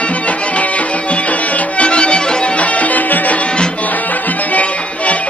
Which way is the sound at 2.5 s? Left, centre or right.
Left.